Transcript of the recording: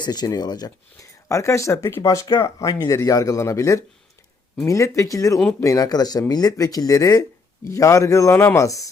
Seçeneği olacak. Arkadaşlar, peki başka hangileri yargılanabilir? Milletvekilleri unutmayın arkadaşlar. Milletvekilleri yargılanamaz.